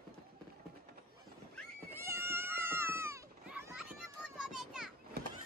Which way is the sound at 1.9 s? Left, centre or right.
Centre.